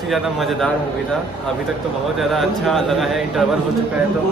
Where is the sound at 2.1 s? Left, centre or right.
Centre.